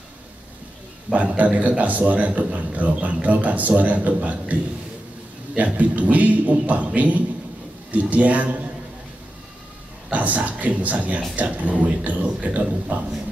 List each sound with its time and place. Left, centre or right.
1.1 s a man's voice: right
5.6 s a man's voice: right
10.1 s a man's voice: right